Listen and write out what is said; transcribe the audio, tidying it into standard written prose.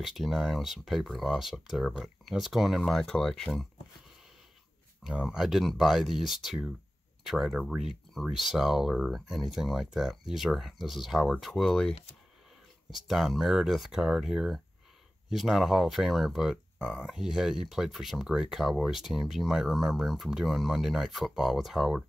69 with some paper loss up there, but that's going in my collection. I didn't buy these to try to resell or anything like that. This is Howard Twilley. This Don Meredith card here. He's not a Hall of Famer, but he played for some great Cowboys teams. You might remember him from doing Monday Night Football with Howard.